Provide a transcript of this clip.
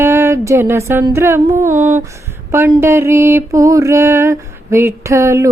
జనసంద్రము పండరీపుర విఠలు.